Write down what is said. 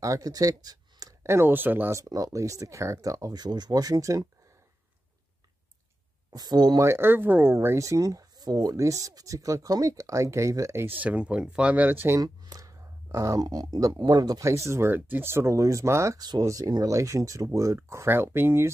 architect, and also, last but not least, the character of George Washington. For my overall rating for this particular comic, I gave it a 7.5 out of 10. One of the places where it did sort of lose marks was in relation to the word kraut being used.